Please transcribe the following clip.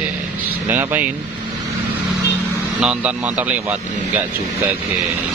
Guys. Udah ngapain? Nonton motor lewat? Enggak juga, guys.